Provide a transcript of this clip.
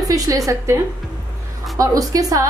Fish ले सकते हैं और उसके साथ।